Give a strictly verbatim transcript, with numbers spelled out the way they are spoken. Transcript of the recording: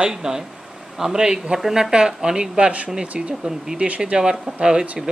তাই নয়, আমরা এই ঘটনাটা অনেকবার শুনেছি। যখন বিদেশে যাওয়ার কথা হয়েছিল।